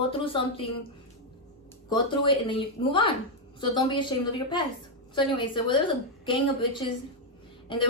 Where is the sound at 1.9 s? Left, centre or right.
Centre.